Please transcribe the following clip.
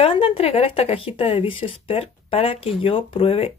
Acaban de entregar esta cajita de Vicio Expert para que yo pruebe.